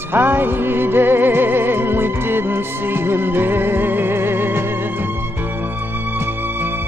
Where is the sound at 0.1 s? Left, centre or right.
Right.